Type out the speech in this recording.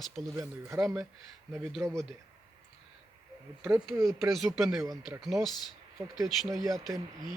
2,5 грами на відро води. Призупинив антракноз, фактично я тим, і.